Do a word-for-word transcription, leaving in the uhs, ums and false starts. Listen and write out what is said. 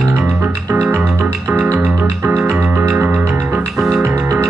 (no speech)